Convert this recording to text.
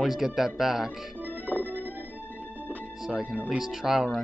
Always get that back. So I can at least trial run.